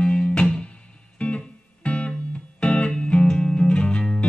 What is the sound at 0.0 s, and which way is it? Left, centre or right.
Music, centre.